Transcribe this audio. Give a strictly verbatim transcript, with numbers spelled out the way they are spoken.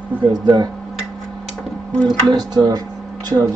Because the we replaced the charger.